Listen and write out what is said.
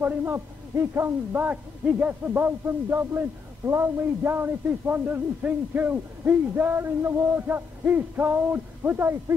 Put him up. He comes back. He gets the boat from Dublin. Blow me down if this one doesn't sink too. He's there in the water. He's cold, but they fish.